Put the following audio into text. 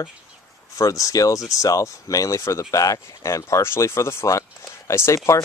For the scales itself, mainly for the back and partially for the front. I say partially.